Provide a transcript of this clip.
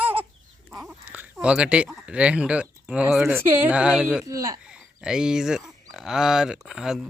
1, 2, 3, 4, 5, 6.